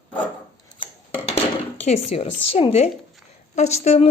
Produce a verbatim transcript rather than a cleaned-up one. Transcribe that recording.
Kesiyoruz. Şimdi açtığımız